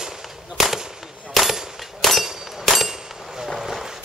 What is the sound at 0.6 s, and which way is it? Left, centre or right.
Fireworks, centre.